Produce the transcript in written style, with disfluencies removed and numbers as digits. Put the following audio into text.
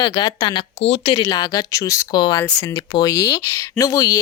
తన కూతురిలాగా చూసుకోవాల్సింది పోయి నువ్వు.